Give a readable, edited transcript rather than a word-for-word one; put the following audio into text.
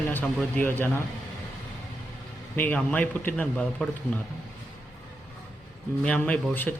సమృద్ధి యోజన. మీ అమ్మాయి పుట్టిందని బాధపడుతున్నారు. మీ అమ్మాయి భవిష్యత్తు.